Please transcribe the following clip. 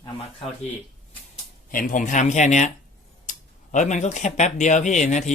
เอามาเข้าที่ เห็นผมทำแค่เนี้ย เฮ้ยมันก็แค่แป๊บเดียวพี่นาที